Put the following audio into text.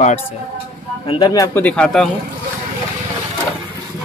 Parts है। अंदर मैं आपको दिखाता हूँ।